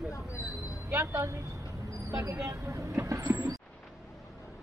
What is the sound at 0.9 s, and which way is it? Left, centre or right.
Speech, right.